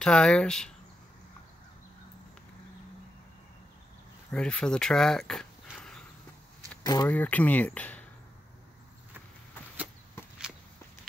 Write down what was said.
Tires. Ready for the track or your commute.